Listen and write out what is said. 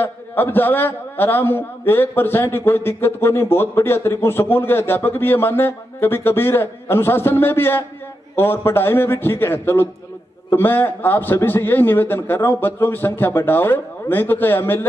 अब जावे आराम हूँ, 1% ही कोई दिक्कत को नहीं, बहुत बढ़िया तरीकों स्कूल के अध्यापक भी ये माने कभी कबीर है, अनुशासन में भी है और पढ़ाई में भी ठीक है। चलो, तो मैं आप सभी से यही निवेदन कर रहा हूँ, बच्चों की संख्या बढ़ाओ, नहीं तो चाहे एमएलए।